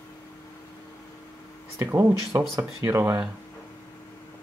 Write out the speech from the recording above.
Стекло у часов сапфировое.